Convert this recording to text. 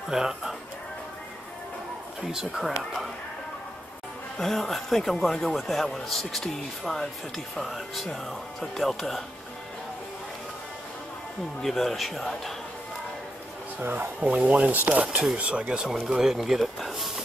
Yeah. Piece of crap. Well, I think I'm going to go with that one. It's 6555, so it's a Delta. Give that a shot. So only one in stock too, so I guess I'm going to go ahead and get it.